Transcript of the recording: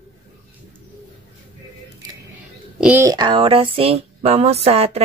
Y ahora sí, vamos a